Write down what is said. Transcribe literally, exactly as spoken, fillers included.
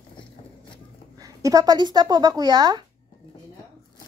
Ipapalista po ba, kuya? Hindi na.